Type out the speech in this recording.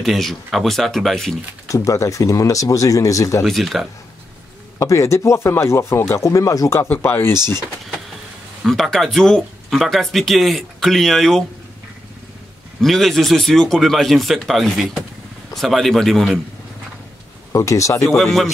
21 jou. Apre sa, tout bagay fini. Tout bagay fini. Moun nan sipoze jwenn rezilta l. Rezilta l. Anperè, depi w ap fè maji, w ap fè ongan, konbyen maji ou ka fè k pa reyisi? M pa ka di w, m pa ka esplike kliyan yo, ni rezo sosyo yo konbyen maji m fè k pa rive. Sa pa depan de mwen menm. Ok, sa depan de. Se wè m wè m.